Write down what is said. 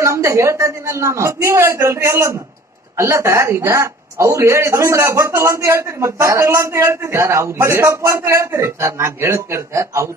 ನಮ್ದು ಹೇಳ್ತಾ ಇದೀನಲ್ಲ ನಾನು. ಮತ್ ನೀವ್ ಹೇಳ್ತೀರಲ್ರಿ ಎಲ್ಲನ್ನ. ಅಲ್ಲ ಸರ್, ಈಗ ಅವ್ರು ಹೇಳಿದ್ರು. ಗೊತ್ತಿಲ್ಲ ಅಂತ ಹೇಳ್ತೀರಿ, ಮತ್ತೆ ತಪ್ಪಿಲ್ಲ ಅಂತ ಹೇಳ್ತೀರಿ. ಸರ್, ಅವ್ರು ಮತ್ತೆ ತಪ್ಪು ಅಂತ ಹೇಳ್ತೀರಿ. ಸರ್, ನಾನ್ ಹೇಳದ್ ಕೇಳಿ ಸರ್, ಅವ್ರು.